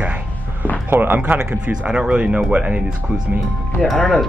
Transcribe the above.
Okay. Hold on, I'm kind of confused. I don't really know what any of these clues mean. Yeah, I don't know.